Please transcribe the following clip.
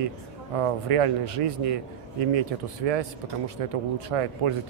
В реальной жизни иметь эту связь, потому что это улучшает пользовательский.